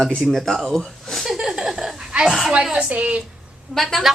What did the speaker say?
Gising na tao. I just want to say, Batang.